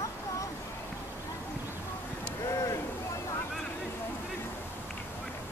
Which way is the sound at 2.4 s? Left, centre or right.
Left.